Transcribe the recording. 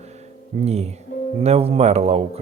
Ні, не вмерла Україна.